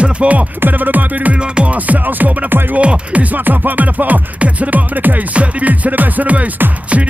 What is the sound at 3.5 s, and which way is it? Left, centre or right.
Music, right.